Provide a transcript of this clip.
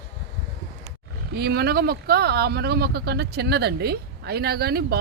ఈ మునగ మొక్క ఆ మునగ మొక్క కన్నా చిన్నదండి, అయినా కానీ.